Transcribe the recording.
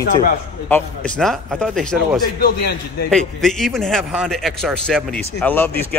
Too. Oh, it's not? I thought they said it was. They build the engine. Hey, they even have Honda XR70s. I love these guys.